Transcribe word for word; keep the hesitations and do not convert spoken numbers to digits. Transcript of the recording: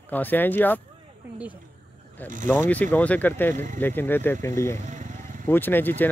कहाँ से आए जी आप? पिंडी से। बिलोंग इसी गांव से करते हैं लेकिन रहते हैं पिंडी हैं। पूछने जी। चैनल।